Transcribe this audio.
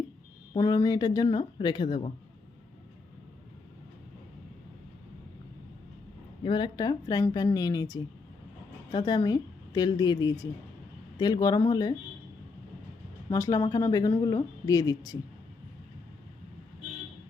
15 মিনিটের জন্য রেখে দেব। এবার একটা ফ্রাইং প্যান নিয়ে নিয়েছি, তাতে আমি তেল দিয়ে দিয়েছি। তেল গরম হলে মশলা মাখানো বেগুনগুলো দিয়ে দিচ্ছি।